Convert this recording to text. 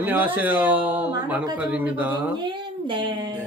안녕하세요. 만옥가족입니다. 고객님. 네.